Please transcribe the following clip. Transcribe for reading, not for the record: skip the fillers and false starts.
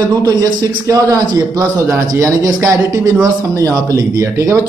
दूं तो ये 6 क्या हो जाना चाहिए, प्लस हो जाना चाहिए, यानी कि इसका एडिटिव इनवर्स हमने यहाँ पे लिख दिया, ठीक है बच्चों।